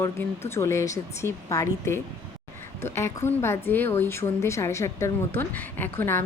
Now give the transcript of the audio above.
কিন্তু চলে এসেছি বাড়িতে। তো এখন বাজে ওই সন্ধে 7:30টার মতন। এখন।